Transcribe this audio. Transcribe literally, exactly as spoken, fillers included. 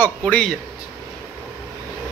করেই যাচ্ছে।